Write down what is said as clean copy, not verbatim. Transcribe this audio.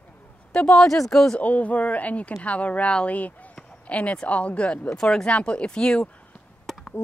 The ball just goes over and you can have a rally and it's all good. But for example, if you